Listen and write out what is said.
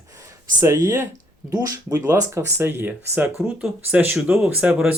Все є. Душ, будь ласка, все є. Все круто, все чудово, все працює.